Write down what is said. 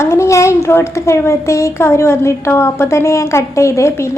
അങ്ങനെ ഞാൻ ഇൻട്രോ എടുത്ത് കഴിയുമ്പോഴത്തേക്ക് അവർ വന്നിട്ടോ. അപ്പോൾ തന്നെ ഞാൻ കട്ട് ചെയ്ത്. പിന്നെ.